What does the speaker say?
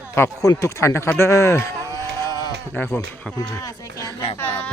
ขอบคุณทุกท่านนะครับเด้อ ขอบคุณนะครับผมขอบคุณครับ สแกนนะคะ